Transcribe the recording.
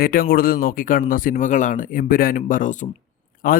ഏറ്റവും കൂടുതൽ നോക്കിക്കാണുന്ന സിനിമകളാണ് എമ്പുരാനും ബറോസും. ആ.